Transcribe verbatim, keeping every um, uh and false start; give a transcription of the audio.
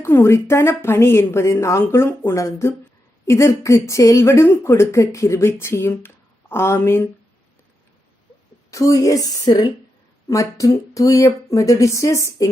உரித்தான பணி என்பதை நாங்களும் உணர்ந்து இதற்கு செயல்வடிவம் கொடுக்க கிருபை செய்யும். ஆமீன். தூய சிரில் மற்றும் தூய மெதடிசியஸ்.